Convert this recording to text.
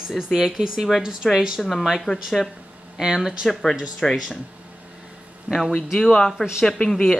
Is the AKC registration, the microchip, and the chip registration. Now we do offer shipping via